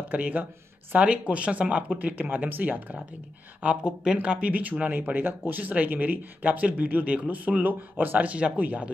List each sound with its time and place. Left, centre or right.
0.1 s speech: right
3.6 s speech: centre